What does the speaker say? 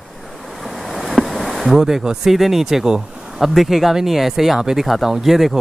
वो देखो सीधे नीचे को, अब दिखेगा भी नहीं है ऐसे, यहाँ पे दिखाता हूँ, ये देखो।